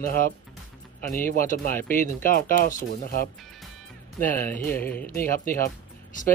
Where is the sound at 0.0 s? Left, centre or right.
Left.